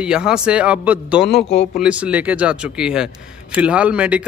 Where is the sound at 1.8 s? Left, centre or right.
Centre.